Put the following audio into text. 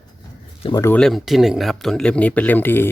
เดี๋ยวมาดูเล่มที่1นะครับตัวเล่มนี้เป็นเล่มที่